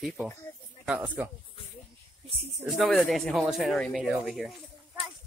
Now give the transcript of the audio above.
People. Alright, let's go. There's no way the dancing homeless man already made it over here.